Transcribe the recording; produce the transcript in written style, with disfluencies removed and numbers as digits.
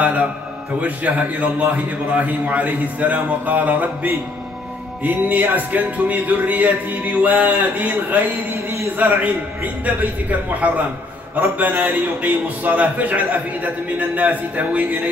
توجه إلى الله إبراهيم عليه السلام وقال: ربي إني أسكنت من ذريتي بواد غير ذي زرع عند بيتك المحرم، ربنا ليقيموا الصلاة فاجعل أفئدة من الناس تهوي.